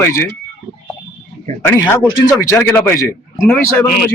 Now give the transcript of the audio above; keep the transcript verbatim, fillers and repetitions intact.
पाहिजे आणि ह्या गोष्टींचा विचार केला पाहिजे. फडणवीस साहेबांना माझी.